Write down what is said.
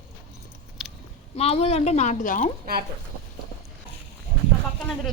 మామూలు అంటే నాటుదా? నాటు. పక్కన.